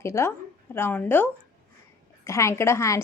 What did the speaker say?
ఇలా రౌండ్ ఇక్కడ హ్యాండ్స్.